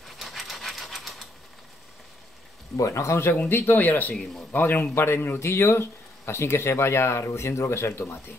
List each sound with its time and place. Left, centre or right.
0.0 s a sound: centre
2.8 s speech: left
4.1 s speech: centre
4.5 s speech: left